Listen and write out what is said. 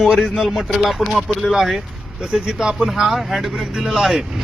Original material आपण वापरलेलं आहे. तसेच इथं आपण हा हँडब्रेक दिलेला आहे.